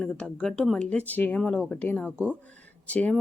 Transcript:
తగ్గట్టు మళ్ళీ చీమలు ఒకటి, నాకు చీమలు.